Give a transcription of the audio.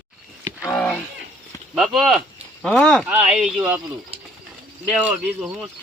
બાપુ. હા. હા, આવી ગયું આપણું. બેહો, બીજું હું.